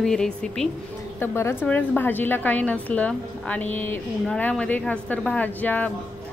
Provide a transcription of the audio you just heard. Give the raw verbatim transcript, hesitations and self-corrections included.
ही recipe. तर बऱ्याच वेळेस भाजीला काही नसलं आणि उन्हाळ्यामध्ये खास तर भाज्या.